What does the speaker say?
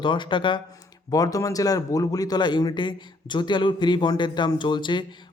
10 টাকা। বর্ধমান জেলার বুলবুলিতলা ইউনিটে জ্যোতি আলুর ফ্রি বন্ডের দাম চলছে।